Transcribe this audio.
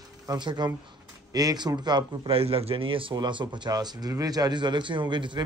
कम से कम एक सूट का आपको प्राइस लग जानी है 1650। डिलीवरी चार्जेस अलग से होंगे। जितने।